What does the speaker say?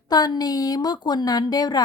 ตอนนี้เมื่อคุณนั้นได้